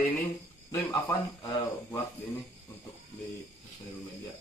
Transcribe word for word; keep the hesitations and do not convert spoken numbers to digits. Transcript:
Ini Dim Afan uh, buat ini untuk di sosial media.